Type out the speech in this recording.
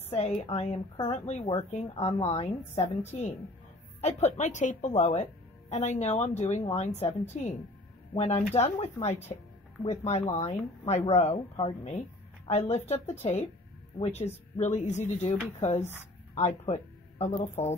Say I am currently working on line 17. I put my tape below it and I know I'm doing line 17. When I'm done with my line, my row, pardon me, I lift up the tape, which is really easy to do because I put a little fold.